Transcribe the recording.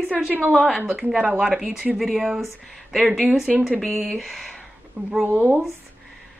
Researching a lot and looking at a lot of YouTube videos, there do seem to be rules.